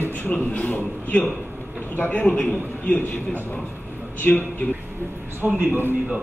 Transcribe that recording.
수출은 물론 기업 투자 애로 등이 이어지면서 지역 경 손님 없니다.